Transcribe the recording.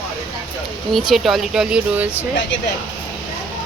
নিচে trolley trolley রয়েছে।